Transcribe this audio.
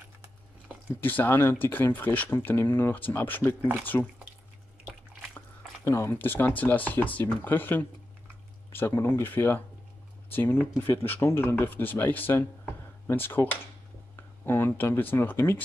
Und die Sahne und die Creme fraiche kommt dann eben nur noch zum Abschmecken dazu. Genau, und das Ganze lasse ich jetzt eben köcheln. Ich sag mal ungefähr 10 Minuten, Viertelstunde, dann dürfte es weich sein, wenn es kocht. Und dann wird es nur noch gemixt.